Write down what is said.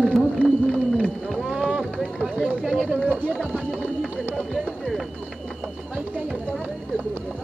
Dopingujemy. 21 kobieta, panie burmistrzu. 21.